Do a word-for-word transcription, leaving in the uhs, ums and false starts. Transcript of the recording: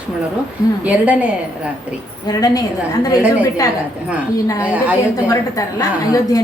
ಲಕ್ಷ್ಮಣರು ಎರಡನೇ ರಾತ್ರಿ. ಎರಡನೇ ಅಂದ್ರೆ ಇದು ಎರಡನೇ ಬಿಟ್ಟಾಗ ರಾತ್ರಿ, ಹಾ. ಈ ನ- ಇದಕ್ಕೆ ಅಂತ ಅಯೋಧ್ಯೆ- ಹಾ. ಹೊರಡ್ತಾರಲ್ಲ ಅಯೋಧ್ಯೆ.